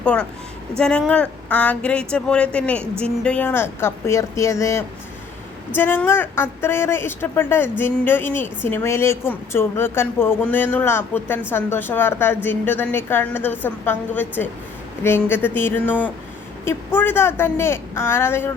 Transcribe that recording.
ഇപ്പോൾ ജനങ്ങൾ ആഗ്രഹിച്ച പോലെ തന്നെ ജിന്റോയാണ് കപ്പുയർത്തിയത്. ജനങ്ങൾ അത്രയേറെ ഇഷ്ടപ്പെട്ട ജിൻഡോ ഇനി സിനിമയിലേക്കും ചുവടുവെക്കാൻ പോകുന്നു എന്നുള്ള പുത്തൻ സന്തോഷ വാർത്ത ജിൻഡോ തന്നെ കഴിഞ്ഞ ദിവസം പങ്കുവെച്ച് രംഗത്തെത്തിയിരുന്നു. ഇപ്പോഴിതാ തന്റെ ആരാധകരുടെ.